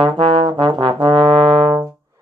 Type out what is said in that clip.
(no speech)